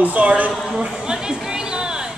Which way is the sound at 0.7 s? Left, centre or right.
Centre.